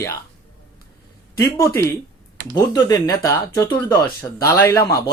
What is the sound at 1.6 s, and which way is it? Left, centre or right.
Speech, centre.